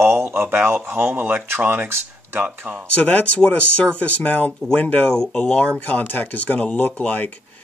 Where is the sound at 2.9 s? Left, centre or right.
Left.